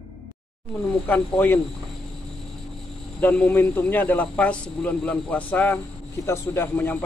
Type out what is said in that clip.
Menemukan poin dan momentumnya adalah pas bulan-bulan puasa, kita sudah menyampaikan.